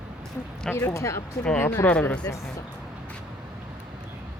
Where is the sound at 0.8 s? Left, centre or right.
Left.